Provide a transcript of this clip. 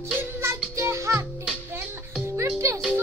Ki like the hot.